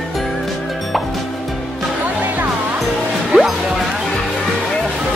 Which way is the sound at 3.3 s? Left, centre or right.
Right.